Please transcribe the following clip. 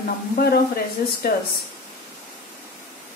Number of resistors.